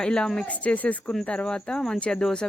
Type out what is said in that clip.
ఇలా మిక్స్ చేసేసుకున్న తర్వాత మంచిగా దోశ.